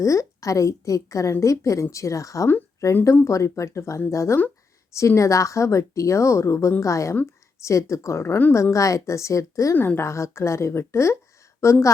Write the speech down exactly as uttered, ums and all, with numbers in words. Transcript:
அரை தேக்கரண்டி பெருஞ்சீரகம் ரெண்டும் பொறிப்பட்டு வந்ததும் சின்னதாக வெட்டிய ஒரு வெங்காயம் சேர்த்துக்கொள்கிறேன். வெங்காயத்தை சேர்த்து நன்றாக கிளறி விட்டு வெங்காயம்.